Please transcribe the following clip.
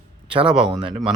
చాలా బాగుందండి.